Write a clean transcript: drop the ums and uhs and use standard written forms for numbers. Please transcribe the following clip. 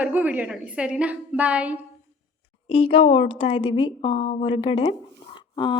Video ನೋಡಿ, ಸರಿನಾ? ಬಾಯ್. ಈಗ ಹೊರಡ್ತಾ ಇದ್ದೀವಿ ಹೊರಗಡೆ.